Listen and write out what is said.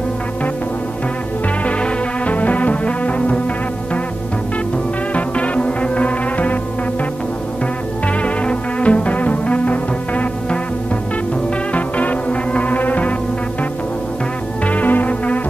(no speech)